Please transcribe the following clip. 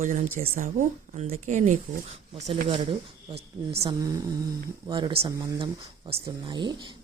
భోజనం చేశావు, అందుకే నీకు ముసలి వరుడు సంబంధం వస్తున్నాయి.